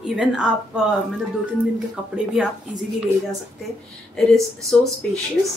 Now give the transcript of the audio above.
Even आप मतलब 2-3 दिन के कपड़े भी आप इजीली ले जा सकते हैं। It is so spacious.